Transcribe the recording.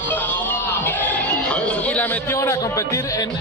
Y la metieron a competir en